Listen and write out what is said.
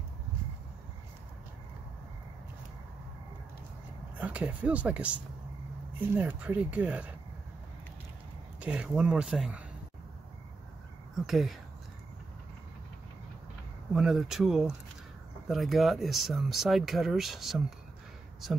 Okay, it feels like it's in there pretty good. Okay, one more thing. Okay, one other tool that I got is some side cutters, some